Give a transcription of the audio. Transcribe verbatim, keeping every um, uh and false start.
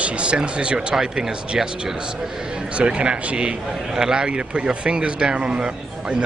She senses your typing as gestures, so it can actually allow you to put your fingers down on the in the